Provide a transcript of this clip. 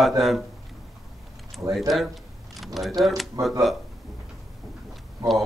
But later, but well,